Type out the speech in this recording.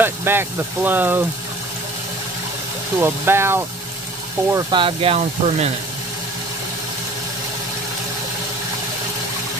Cut back the flow to about 4 or 5 gallons per minute.